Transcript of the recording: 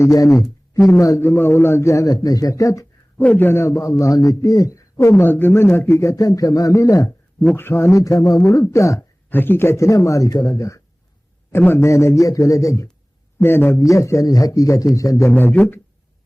Yani bir mazluma olan zahmet meşakkat, o Cenab-ı Allah'ın lütfu, o mazlumun hakikaten tamamıyla noksanı tamam olup da hakikatine malik olacak. Ama maneviyet öyle değil. Maneviyet senin hakikatin sende mevcut.